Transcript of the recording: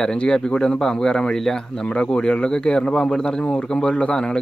അരഞ്ച് ഗ്യാപ്പിൽ കൂടി ഒന്നും പാമ്പ് കയറാൻ വഴിയില്ല. നമ്മുടെ കോടികളിലൊക്കെ കയറുന്ന പാമ്പുകൾ എന്ന് പറഞ്ഞാൽ മൂർഖം പോലുള്ള സാധനങ്ങൾ.